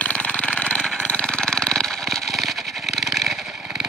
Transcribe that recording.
(no speech)